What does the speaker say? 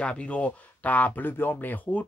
ပြီးတော့ဒါဘယ်လိုပြောမလဲဟိုး။